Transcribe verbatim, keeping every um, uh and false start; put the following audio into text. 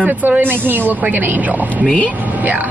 It's literally making you look like an angel. Me? Yeah.